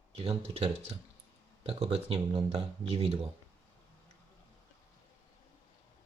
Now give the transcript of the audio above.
9 czerwca. Tak obecnie wygląda Dziwidło.